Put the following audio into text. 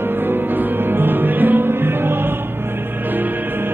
Porque yo quiero.